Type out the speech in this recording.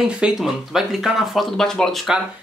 Bem feito, mano. Tu vai clicar na foto do bate-bola dos caras.